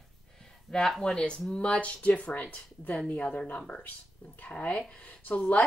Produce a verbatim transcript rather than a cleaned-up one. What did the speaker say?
That one is much different than the other numbers, okay? So let's